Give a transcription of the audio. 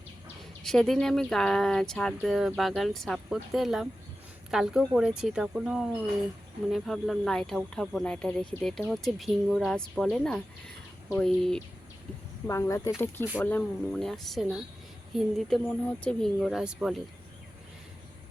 সেদিন আমি ছাদ বাগান সাফ করতে এলাম, কালকেও করেছি, তখনও মনে ভাবলাম না এটা উঠাবো না, এটা রেখে দিই। এটা হচ্ছে ভিঙ্গরাজ বলে না, ওই বাংলাতে এটা কি বলে মনে আসছে না, হিন্দিতে মনে হচ্ছে ভিঙ্গরাজ বলে।